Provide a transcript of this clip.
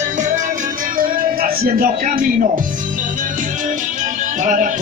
Haciendo camino para.